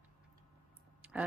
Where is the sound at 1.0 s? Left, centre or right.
Centre.